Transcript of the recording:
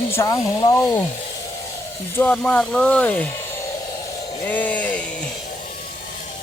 พี่ช้างของเรา สุดยอดมากเลย เย้